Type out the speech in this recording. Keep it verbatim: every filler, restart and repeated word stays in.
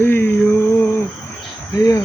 അയ്യോ അയ്യോ.